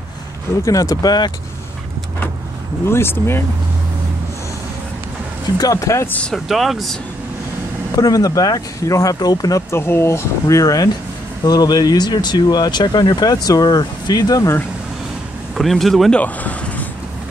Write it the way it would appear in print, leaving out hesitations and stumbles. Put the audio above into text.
We're looking at the back. Release the mirror. If you've got pets or dogs, put them in the back. You don't have to open up the whole rear end. A little bit easier to check on your pets or feed them or putting them through the window.